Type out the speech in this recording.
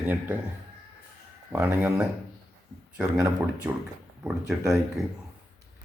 കഴിഞ്ഞിട്ട് വേണമെങ്കിൽ ഒന്ന് ചെറുങ്ങനെ പൊടിച്ചു കൊടുക്കുക. പൊടിച്ചിട്ട് അതിക്ക്.